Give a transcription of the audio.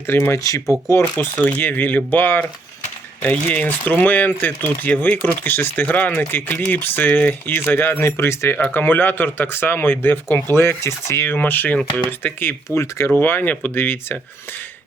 Тримачі по корпусу, є вілібар, є інструменти, тут є викрутки, шестигранники, кліпси і зарядний пристрій. Акумулятор так само йде в комплекті з цією машинкою. Ось такий пульт керування, подивіться.